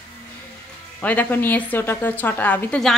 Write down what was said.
ওই দেখো নিয়ে এসছে ওটাকে 6টা। আমি তো জানি।